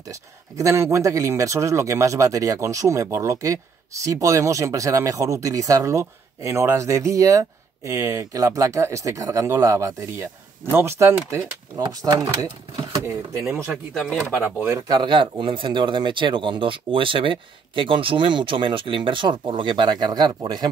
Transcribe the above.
Hay que tener en cuenta que el inversor es lo que más batería consume, por lo que si podemos siempre será mejor utilizarlo en horas de día, que la placa esté cargando la batería. No obstante, tenemos aquí también para poder cargar un encendedor de mechero con dos USB que consume mucho menos que el inversor, por lo que para cargar, por ejemplo,